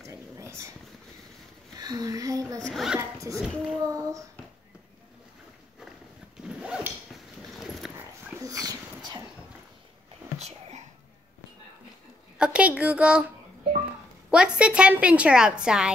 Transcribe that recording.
Anyways. Alright, let's go back to school. Alright, let's check the temperature. Okay, Google. What's the temperature outside?